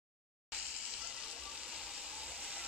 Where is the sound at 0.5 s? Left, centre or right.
Centre.